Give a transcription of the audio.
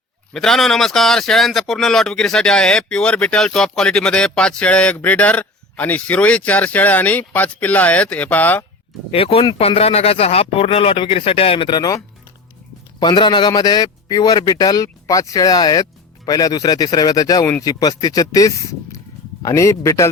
मित्रांनो नमस्कार. शेळ्यांचा पूर्ण लॉट विक्रीसाठी आहे. Pure beetle top क्वालिटीमध्ये पाच शेळ्या, एक ब्रीडर आणि शिरोई चार शेळ्या आणि पाच पिल्ला आहेत. हे पहा, एकूण 15 नगाचा हा पूर्ण लॉट विक्रीसाठी आहे. मित्रांनो, 15 नगामध्ये प्युअर बिटल पाच शेळ्या आहेत, पहिल्या, दुसऱ्या, तिसऱ्या वेताच्या, उंची 35-36 आणि बिटल.